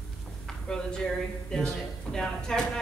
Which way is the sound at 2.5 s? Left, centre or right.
Centre.